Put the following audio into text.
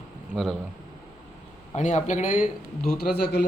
आणि आपल्याकडे धोत्राचा कलर.